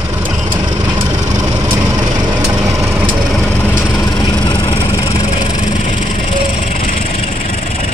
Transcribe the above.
(no speech)